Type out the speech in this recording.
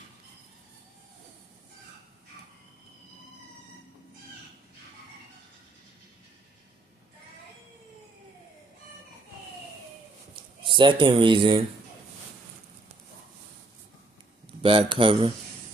Second reason, back cover.